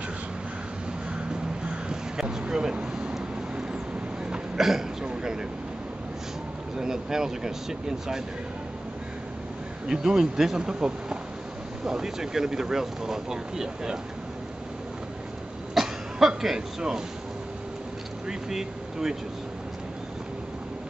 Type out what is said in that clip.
Can't screw them in. That's what we're going to do. Because then the panels are going to sit inside there. You're doing this on top of? No, these are going to be the rails that go along here. Here, yeah. Okay, so 3 feet, 2 inches.